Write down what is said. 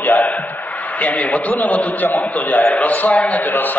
જાય એમ એ વધુ ને વધુ ચમકતો જાય. રસાયણ જ રસાયણ.